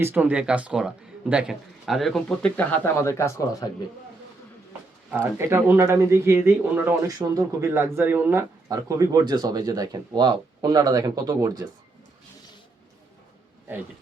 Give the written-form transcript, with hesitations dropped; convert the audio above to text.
Stone দিয়ে কাজ করা দেখেন। আর এরকম প্রত্যেকটা হাতে আমাদের কাজ করা থাকবে। আর এটা ওড়নাটা আমি দেখিয়ে দিই, ওড়নাটা অনেক সুন্দর, খুবই লাক্সারি ওড়না আর খুবই গর্জিয়াস হবে। এই যে দেখেন, ওয়াও, ওড়নাটা দেখেন কত গর্জিয়াস। এই যে।